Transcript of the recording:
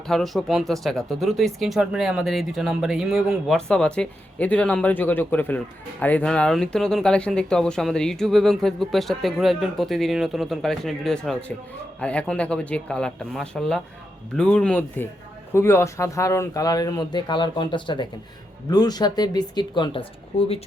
1850 টাকা। তো দ্রুত স্ক্রিনশট মেরে আমাদের এই দুটো নাম্বারে ইমো এবং হোয়াটসঅ্যাপ আছে, এই দুটো নাম্বারে যোগাযোগ করে ফেলুন। আর এই ধরনের আরও নিত্য নতুন কালেকশন দেখতে অবশ্যই আমাদের ইউটিউব এবং ফেসবুক পেজটাতে ঘুরে আসবেন। প্রতিদিনই নতুন নতুন কালেকশনের ভিডিও ছাড়া হচ্ছে। আর এখন দেখাবো যে কালারটা, মাশাল্লাহ, ব্লুর মধ্যে খুবই অসাধারণ কালারের মধ্যে কালার কন্ট্রাস্টটা দেখেন, ব্লুর সাথে বিস্কিট কন্ট্রাস্ট, খুবই।